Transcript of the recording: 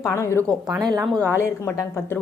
பணம் இருக்கும். பணம் இல்லாமல் ஒரு ஆளே இருக்க மாட்டாங்க. 10.